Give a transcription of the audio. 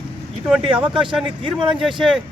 ఇటువంటి అవకాశాన్ని తీర్మానం చేసే.